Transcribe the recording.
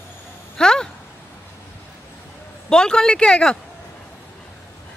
हाँ, बॉल कौन लेके आएगा?